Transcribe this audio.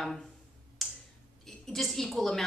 Just equal amounts.